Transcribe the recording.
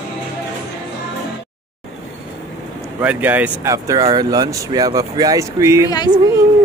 Right guys, after our lunch, we have a free ice cream. Free ice cream.